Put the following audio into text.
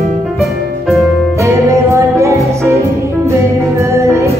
Everyone dancing merrily.